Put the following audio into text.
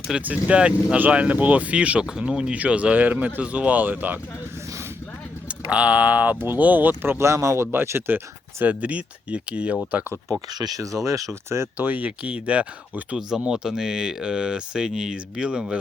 35, на жаль, не було фішок, ну нічого, загерметизували так. А було от проблема, от бачите, це дріт, який я отак от поки що ще залишив. Це той, який йде ось тут замотаний синій з білим. Ви